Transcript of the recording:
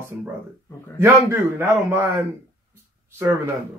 Awesome brother. Okay. Young dude, and I don't mind serving under him.